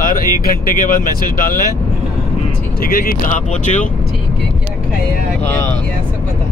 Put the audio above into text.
हर 1 घंटे के बाद मैसेज डालना है, ठीक है, कि कहाँ पहुँचे हो, ठीक है, क्या खाया, क्या पिया, सब बता।